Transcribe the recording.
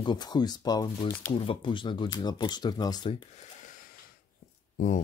W chuj spałem, bo jest kurwa późna godzina po 14. No.